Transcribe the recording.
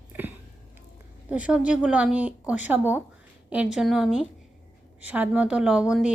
তো সবজিগুলো আমি কষাবো, এর জন্য আমি স্বাদ মতো লবণ দিয়ে।